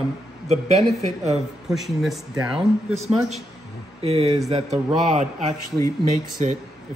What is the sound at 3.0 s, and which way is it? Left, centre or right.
Speech, right.